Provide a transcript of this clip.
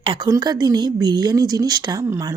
এখনকার দিনে বিরিয়ানি জিনিসটা মানুষ।